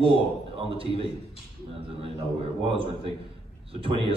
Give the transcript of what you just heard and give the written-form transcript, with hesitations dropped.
War on the TV. I didn't really know where it was or anything. So 20 years.